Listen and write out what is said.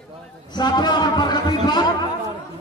सातवां नंबर प्रगति पर।